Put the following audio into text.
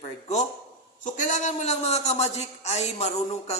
Ko. So, kailangan mo lang, mga kamagic, ay marunong kang